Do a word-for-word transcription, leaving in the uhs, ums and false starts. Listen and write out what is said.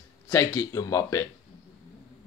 Take it, you muppet.